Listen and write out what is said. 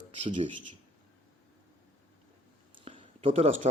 30. To teraz trzeba